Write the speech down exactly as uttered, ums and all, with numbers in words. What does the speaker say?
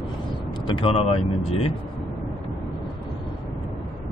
어떤 변화가 있는지.